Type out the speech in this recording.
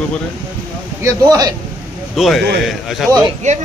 ये दो है। दो है, अच्छा। दो है। ये भी।